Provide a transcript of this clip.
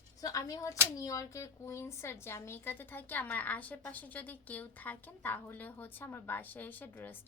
So আমি হচ্ছে new ইয়র্কের কুইন্সের জ্যামাইকাতে থাকি। আমার আশেপাশে যদি কেউ থাকেন তাহলে হচ্ছে আমার বাসায় এসে ড্রেস।